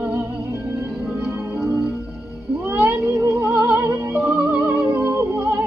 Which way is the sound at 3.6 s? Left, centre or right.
Right.